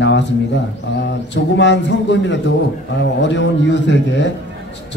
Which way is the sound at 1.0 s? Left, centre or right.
Left.